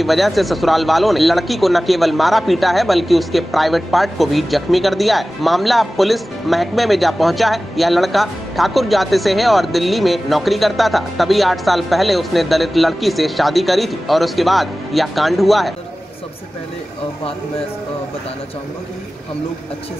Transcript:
वजह से ससुराल वालों ने लड़की को न केवल मारा पीटा है बल्कि उसके प्राइवेट पार्ट को भी जख्मी कर दिया है। मामला अब पुलिस महकमे में जा पहुंचा है। यह लड़का ठाकुर जाति से है और दिल्ली में नौकरी करता था। तभी 8 साल पहले उसने दलित लड़की से शादी करी थी और उसके बाद यह कांड हुआ है। सबसे पहले बात मैं बताना चाहूँगा कि हम लोग अच्छे